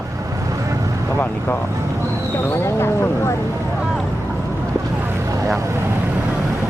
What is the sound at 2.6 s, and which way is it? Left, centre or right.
Speech, left.